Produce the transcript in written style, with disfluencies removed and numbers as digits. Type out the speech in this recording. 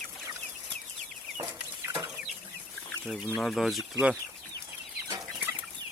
Evet, bunlar da acıktılar.